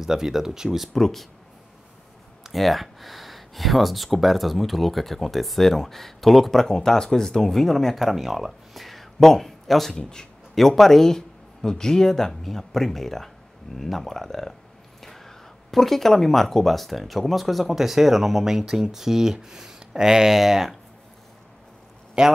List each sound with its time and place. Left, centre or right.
0.0 s speech: centre
0.9 s speech: centre
2.5 s speech: centre
9.9 s speech: centre
10.5 s speech: centre
22.2 s speech: centre